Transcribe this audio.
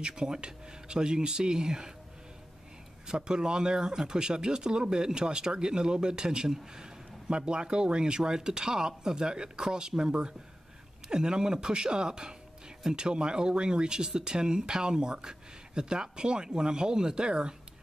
Point. So as you can see, if I put it on there, I push up just a little bit until I start getting a little bit of tension. My black O-ring is right at the top of that cross member, and then I'm going to push up until my O-ring reaches the 10-pound mark. At that point, when I'm holding it there,